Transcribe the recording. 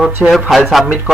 হচ্ছে file submit.